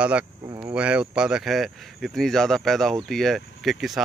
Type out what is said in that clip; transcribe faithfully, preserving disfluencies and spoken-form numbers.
ज़्यादा वह उत्पादक है, इतनी ज़्यादा पैदा होती है कि किसान।